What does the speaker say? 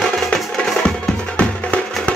(no speech)